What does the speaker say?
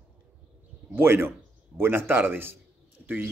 Bueno, buenas tardes. Estoy